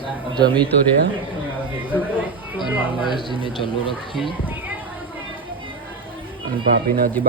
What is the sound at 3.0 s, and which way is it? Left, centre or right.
Speech, centre.